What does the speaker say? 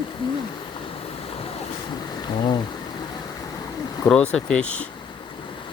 Oh. Große Fisch.